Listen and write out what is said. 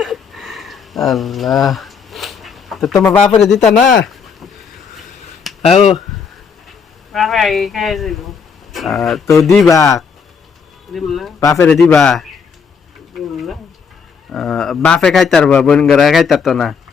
আল্লাহ, তো তোমার বাপের দিতা না? আও। বাবা আগে খাই যাব। তো দিবা? দিব না। বাপেরে দিবা? দিব না। বাপে খাইতার বা বোন গরা খাইতার তো না।